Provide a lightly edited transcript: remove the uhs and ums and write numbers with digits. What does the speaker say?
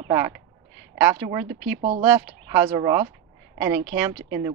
Back. Afterward, the people left Hazeroth and encamped in the